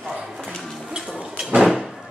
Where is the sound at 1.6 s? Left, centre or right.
Centre.